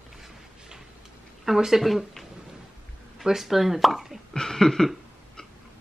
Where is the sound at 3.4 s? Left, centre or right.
Centre.